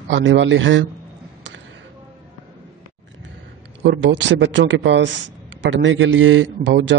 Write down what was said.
आने वाले हैं। और बहुत से बच्चों के पास पढ़ने के लिए बहुत ज़्यादा।